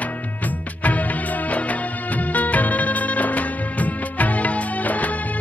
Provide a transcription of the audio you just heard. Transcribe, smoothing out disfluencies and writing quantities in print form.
(no speech)